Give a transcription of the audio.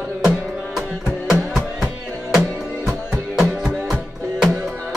Of your mind, and I may not be the one you expected.